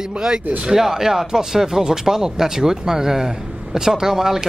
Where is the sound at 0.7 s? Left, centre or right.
Centre.